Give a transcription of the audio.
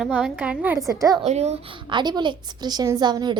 അവൻ കണ്ണടച്ചിട്ട് ഒരു അടിപൊളി എക്സ്പ്രഷൻസ് അവൻ.